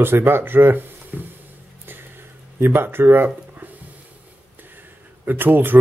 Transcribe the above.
Obviously battery, your battery wrap, a tool to